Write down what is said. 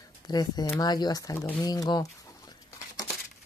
13 de mayo hasta el domingo.